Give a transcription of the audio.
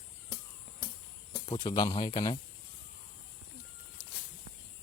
প্রচুর ধান হয় এখানে।